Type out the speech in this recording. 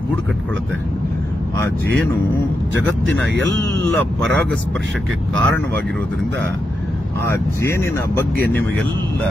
ಗೂಡು ಕಟ್ಕೊಳ್ಳುತ್ತೆ. ಆ ಜೇನು ಜಗತ್ತಿನ ಎಲ್ಲ ಪರಾಗಸ್ಪರ್ಶಕ್ಕೆ ಕಾರಣವಾಗಿರೋದ್ರಿಂದ ಆ ಜೇನಿನ ಬಗ್ಗೆ ನಿಮಗೆಲ್ಲ.